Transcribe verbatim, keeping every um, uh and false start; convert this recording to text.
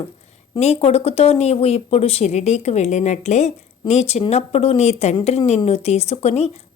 నీ కొడుకుతో నీవు ఇప్పుడు షిరిడీకి వెళ్ళినట్లే నీ చిన్నప్పుడు నీ తండ్రి నిన్ను తీసుకుని.